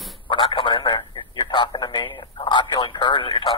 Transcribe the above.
We're not coming in there. You're talking to me. I feel encouraged that you're talking.